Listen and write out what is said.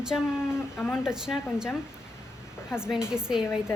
కొంచెం అమౌంట్ వచ్చినా కొంచెం హస్బెండ్కి సేవ్ అవుతుంది.